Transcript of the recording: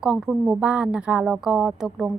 กองทุนหมู่บ้านนะคะ แล้วก็ตกลง